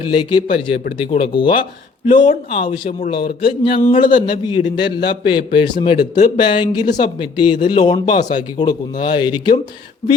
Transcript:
ലേക്ക് പരിചയപ്പെടുത്തി കൊടുക്കുക. ലോൺ ആവശ്യമുള്ളവർക്ക് ഞങ്ങൾ തന്നെ വീടിന്റെ എല്ലാ പേപ്പേഴ്സും എടുത്ത് ബാങ്കിൽ സബ്മിറ്റ് ചെയ്ത് ലോൺ പാസ്സാക്കി കൊടുക്കുന്നതായിരിക്കും.